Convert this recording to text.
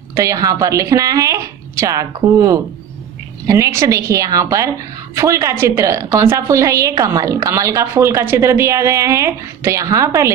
तो यहाँ पर लिखना है चाकू। नेक्स्ट देखिए यहाँ पर फूल का चित्र, कौन सा फूल है ये? कमल। कमल का फूल का चित्र दिया गया है, तो यहाँ पर।